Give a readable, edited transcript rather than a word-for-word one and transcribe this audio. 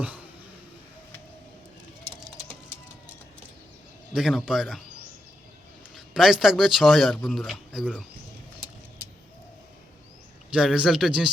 দেখে নাও পায়রা, প্রাইস থাকবে 6000 বন্ধুরা। এগুলো যা রেজাল্টের জিনিস।